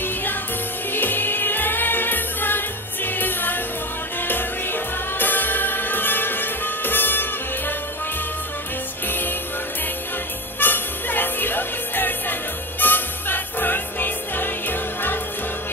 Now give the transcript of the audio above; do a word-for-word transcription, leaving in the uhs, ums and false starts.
Bless you, Mister Sanu. But first, Mister, you have to.